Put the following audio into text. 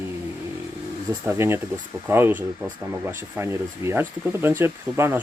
zostawienie tego spokoju, żeby Polska mogła się fajnie rozwijać, tylko to będzie próba.